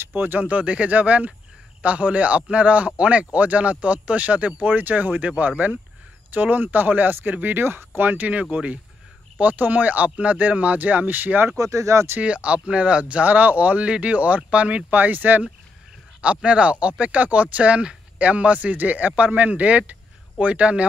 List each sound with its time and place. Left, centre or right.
0.1 s a man's voice: right
8.1 s speech: right
11.5 s speech: right
12.2 s a man's voice: right
15.0 s speech: right
16.4 s a man's voice: right
19.9 s a sound: right